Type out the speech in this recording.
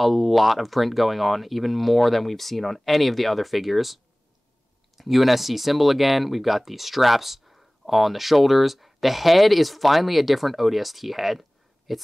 A lot of print going on, even more than we've seen on any of the other figures. UNSC symbol again. We've got the straps on the shoulders. The head is finally a different ODST head. It's